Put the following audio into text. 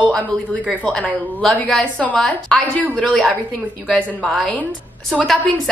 Unbelievably grateful and I love you guys so much. I do literally everything with you guys in mind. So with that being said,